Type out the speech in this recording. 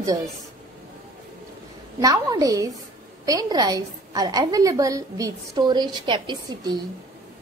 Users. Nowadays, pen drives are available with storage capacity.